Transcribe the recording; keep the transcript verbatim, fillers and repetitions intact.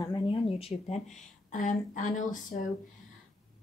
That many on YouTube then. Um, and also.